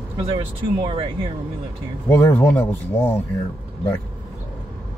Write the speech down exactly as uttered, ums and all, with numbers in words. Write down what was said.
Because there was two more right here when we lived here. Well, there was one that was long here back.